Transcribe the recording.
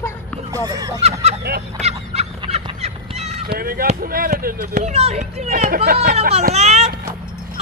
You motherfucker. Shannon got some editing to do. He gonna hit you with that ball, I'ma laugh.